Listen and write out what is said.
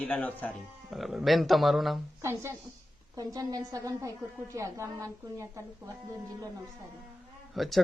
જિલ્લા નવસારી. બરાબર. બેન, તમારું નામ? કંચનબેન સગનભાઈ કુરકુટિયા, ગામ માનકુનિયા, તાલુકો વાંસદા, જિલ્લો નવસારી. અચ્છા.